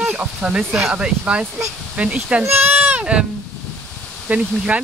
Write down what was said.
Ich oft vermisse, aber ich weiß, wenn ich dann, wenn ich mich rein